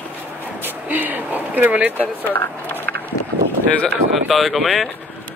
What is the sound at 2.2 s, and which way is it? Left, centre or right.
Speech, left.